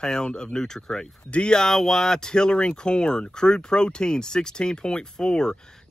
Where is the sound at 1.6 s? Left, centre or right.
Centre.